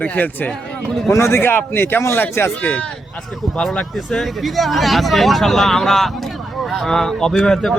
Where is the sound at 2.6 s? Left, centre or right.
Left.